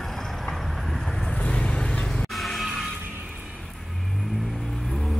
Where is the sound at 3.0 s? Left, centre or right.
Right.